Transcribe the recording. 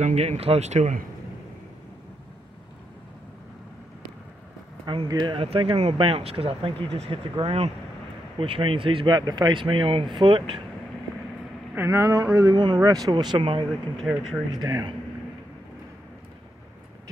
I'm getting close to him. I think I'm gonna bounce because I think he just hit the ground, which means he's about to face me on foot. And I don't really want to wrestle with somebody that can tear trees down.